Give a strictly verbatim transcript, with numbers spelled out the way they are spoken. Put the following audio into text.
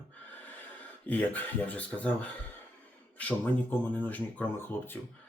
І як я вже сказав, що ми нікому не нужні, крім хлопців.